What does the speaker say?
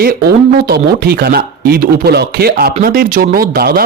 অন্যতম ঠিকানা। ঈদ উপলক্ষে আপনাদের জন্য দাদা।